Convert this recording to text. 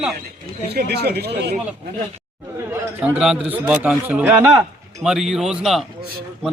సంక్రాంతి శుభాకాంక్షలు. మరి ఈ రోజున మన